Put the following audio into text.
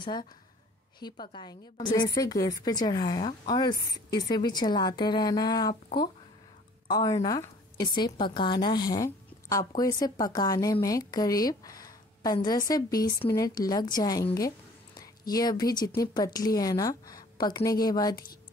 ऐसा ही पकाएंगे। इसे गैस पे चढ़ाया और इसे भी चलाते रहना है आपको और ना इसे पकाना है। आपको इसे पकाने में करीब 15 से 20 मिनट लग जाएंगे। ये अभी जितनी पतली है ना, पकने के बाद।